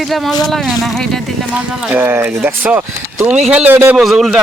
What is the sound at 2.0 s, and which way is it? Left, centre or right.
Speech, right.